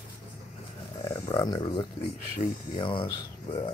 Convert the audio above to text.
I've never looked at each sheet, to be honest, but